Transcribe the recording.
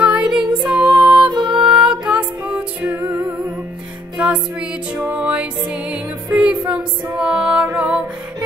Tidings of a gospel true, thus rejoicing, free from sorrow.